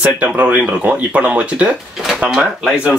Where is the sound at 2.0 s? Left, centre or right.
Centre.